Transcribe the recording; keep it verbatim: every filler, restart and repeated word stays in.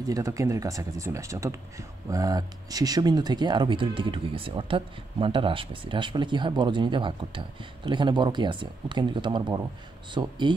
যেটা তো কেন্দ্রের কাছাকাছি চলে আসছে, অর্থাৎ শীর্ষবিন্দু থেকে আরও ভিতরের দিকে ঢুকে গেছে, অর্থাৎ মানটা হ্রাস পেয়েছে। হ্রাস পেলে কী হয়, বড় জিনিস দিয়ে ভাগ করতে হয়। তাহলে এখানে বড় কে আছে, উৎকেন্দ্রিকতা আমার বড়। সো এই।